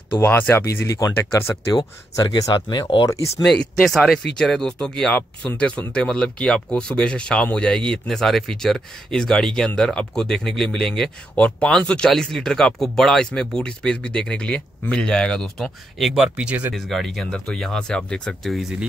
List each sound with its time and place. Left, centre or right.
0.1 s speech: left
0.8 s speech: left
1.7 s speech: left
3.5 s speech: centre
16.2 s speech: centre
16.7 s speech: centre